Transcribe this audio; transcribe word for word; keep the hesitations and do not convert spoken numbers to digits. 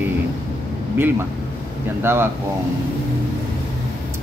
Vilma, que andaba con